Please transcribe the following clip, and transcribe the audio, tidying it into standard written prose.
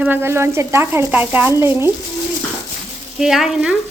हे बघा, लोणच्यात टाकायला काय काय आणलंय मी. हे आहे ना.